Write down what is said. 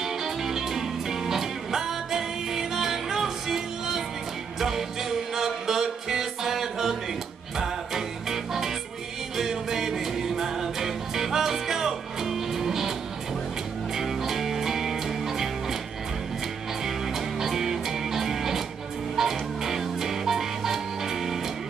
My babe, I know she loves me. Don't do nothing but kiss and hug me. My baby, sweet little baby, my baby. Let's go.